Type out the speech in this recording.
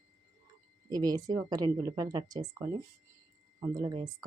ఇవి వేసి ఒక 2 ఉల్లిపాయలు కట్ చేసుకొని అందులో వేసుకోవాలి.